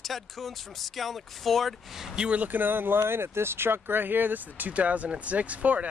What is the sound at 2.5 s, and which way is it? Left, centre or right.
Speech, right.